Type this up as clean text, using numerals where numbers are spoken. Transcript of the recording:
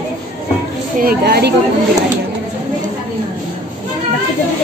ए गाड़ी को कौन दिखा।